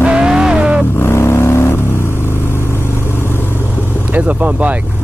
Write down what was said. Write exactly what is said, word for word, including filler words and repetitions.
It's a fun bike.